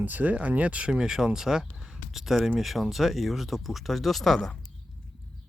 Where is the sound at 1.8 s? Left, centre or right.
Centre.